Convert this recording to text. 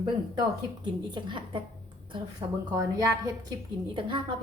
เบิ่งต่อคลิปกินอีกจังหากแต่ สาวบุญขออนุญาตเฮ็ดคลิปกินอีกต่างหากเนาะ.